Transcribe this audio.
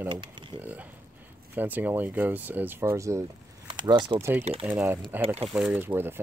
The fencing only goes as far as the rust will take it. And I had a couple areas where the